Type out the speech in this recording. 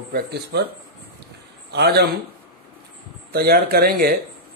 Practice पर। आज हम तैयार करेंगे।